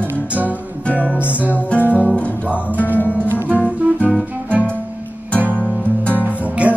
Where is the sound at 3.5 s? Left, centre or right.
Right.